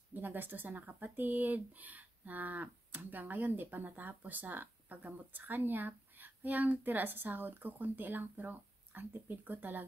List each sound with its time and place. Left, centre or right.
0.1 s speech: right